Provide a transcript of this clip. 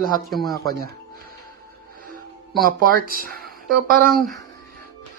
Lahat yung mga kanya. Mga parts. So parang